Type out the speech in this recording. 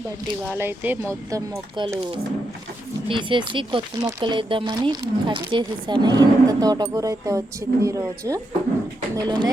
But ఇవాళ అయితే మొత్తం మొక్కలు తీసేసి కొత్త మొక్కలు వేద్దామని కట్ చేసేసాను. ఇంత తోటకూర అయితే వచ్చింది ఈరోజు. ఇందులోనే.